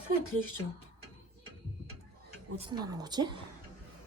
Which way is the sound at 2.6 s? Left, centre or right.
Centre.